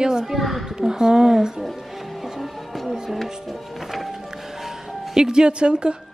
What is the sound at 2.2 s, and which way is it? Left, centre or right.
Music, centre.